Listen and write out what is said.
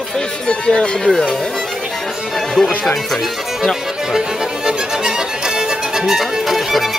Feestelijk gebeuren, hè? Dorresteinfeest. Ja. Hoe is dat? Dorrestein.